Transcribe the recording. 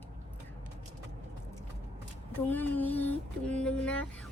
동윤이, 동윤아.